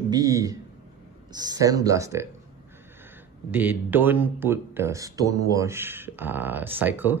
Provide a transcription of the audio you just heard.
Be sandblasted. They don't put the stonewash cycle.